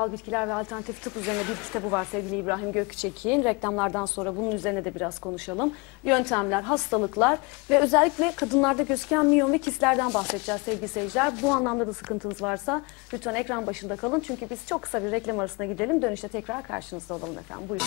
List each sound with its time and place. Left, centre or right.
0.0 s speech: centre